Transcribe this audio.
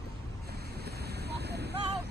Walking.